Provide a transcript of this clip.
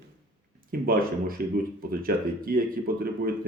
Втім, бачимо, що йдуть позичати ті, які потребують.